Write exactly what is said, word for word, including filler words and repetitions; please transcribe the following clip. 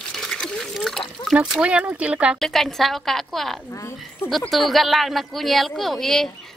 ᱱᱩᱠᱩ ᱧᱮᱞ ᱪᱮᱫ ᱞᱮᱠᱟ ᱞᱮᱠᱟᱧ ᱥᱟᱵ ᱟᱠᱟᱫ ᱠᱚᱣᱟ ᱜᱩᱛᱩ ᱜᱟᱞᱟᱝ ᱱᱩᱠᱩ ᱧᱮᱞ ᱠᱚ ᱤᱭᱟᱹ।